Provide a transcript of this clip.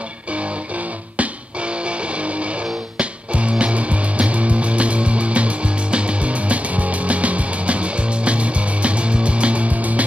(no speech)